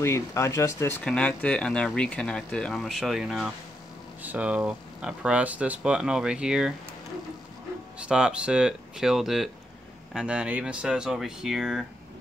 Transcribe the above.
I just disconnect it and then reconnect it, and I'm going to show you now. So I press this button over here, stops it, killed it, and then it even says over here,